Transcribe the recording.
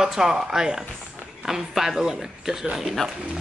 How tall I am. I'm 5'11", just so you know.